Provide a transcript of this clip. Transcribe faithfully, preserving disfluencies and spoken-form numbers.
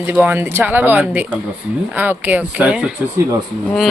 బాగుంది, చాలా బాగుంది. కలర్ వస్తుంది. Okay okay stripes వచ్చేసి ఇలా వస్తుంది.